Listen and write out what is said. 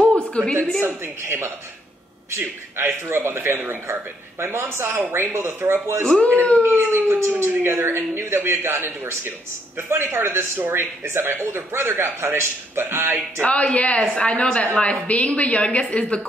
Ooh, Scooby-Doo. But then something came up. Puke. I threw up on the family room carpet. My mom saw how rainbow the throw up was and immediately put two and two together and knew that we had gotten into her Skittles. The funny part of this story is that my older brother got punished, but I didn't. Oh yes, I know that life. Being the youngest is the